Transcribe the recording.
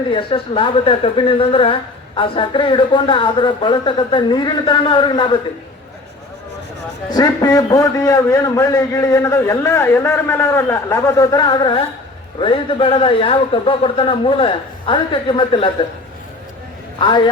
ಎಷ್ಟೆಷ್ಟು ಲಾಭ ಐತೆ ಆ ಕಬ್ಬಿನಿಂದ ಅಂದ್ರ, ಆ ಸಕ್ಕರೆ ಹಿಡ್ಕೊಂಡ ಅದ್ರ ಬಳಸ್ತಕ್ಕಂಥ ನೀರಿನ ತನೂ ಅವ್ರಿಗೆ ಲಾಭ ಐತಿ. ಸಿಪ್ಪಿ, ಬೂದಿ, ಅವೇನು ಮಳ್ಳಿ ಗಿಳಿ ಏನದಾವ ಎಲ್ಲ ಎಲ್ಲರ ಮೇಲೆ ಅವ್ರ ಲಾಭ ತಗೋತಾರ. ಆದ್ರ ರೈತ ಬೆಳೆದ ಯಾವ ಕಬ್ಬ ಕೊಡ್ತಾನ ಮೂಲ, ಅದಕ್ಕೆ ಕಿಮ್ಮತ್ತಿಲ್ಲ. ಆ.